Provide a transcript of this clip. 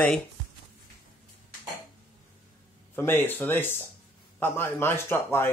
For me, it's for this. That might be my strapline.